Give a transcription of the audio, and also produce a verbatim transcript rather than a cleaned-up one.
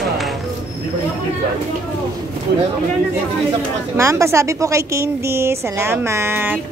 Ma'am, pasabi po kay Candy. Salamat.